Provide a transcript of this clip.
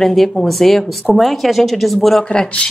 Aprender com os erros, como é que a gente desburocratiza